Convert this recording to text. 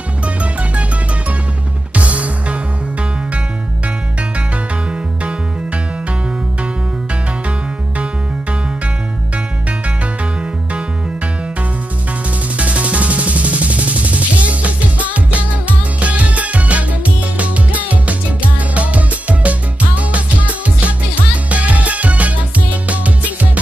Itu sifatnya lelaki yang meniru gaya kucing garong. Awas harus hati-hati bila si kucing.